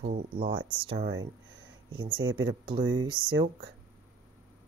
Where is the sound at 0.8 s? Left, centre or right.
Right.